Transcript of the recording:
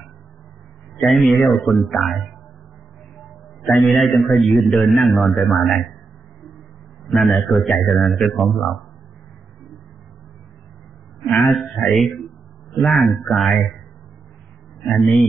ใจมีเรียกว่าคนตาย ใจมีได้จึงค่อยยืนเดินนั่งนอนไปมาได้ นั่นแหละตัวใจเท่านั้นเป็นของเรา อาศัย ร่างกาย อันนี้